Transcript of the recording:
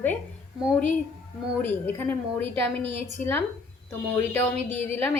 মৌরি এখানে মৌরিটা আমি নিয়েছিলাম, তো মৌরিটাও আমি দিয়ে দিলাম।